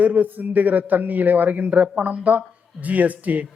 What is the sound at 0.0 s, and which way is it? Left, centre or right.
A man's voice, right.